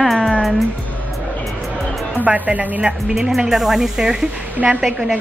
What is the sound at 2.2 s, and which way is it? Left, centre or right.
Speech, right.